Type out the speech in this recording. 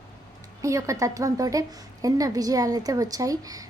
ఈ యొక్క తత్వంతో ఎన్నో విజయాలు అయితే వచ్చాయి.